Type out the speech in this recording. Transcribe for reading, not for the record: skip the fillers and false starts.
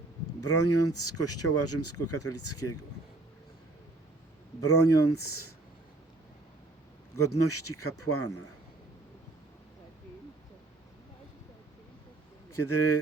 Broniąc Kościoła rzymskokatolickiego, broniąc godności kapłana. Kiedy